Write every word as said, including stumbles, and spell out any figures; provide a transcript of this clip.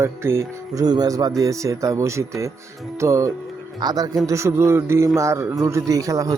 একটি রুই মাছ বাঁধিয়েছে তার বড়শিতে। তো আদার কিন্তু শুধু ডিম আর রুটি দিয়ে খেলা হচ্ছে।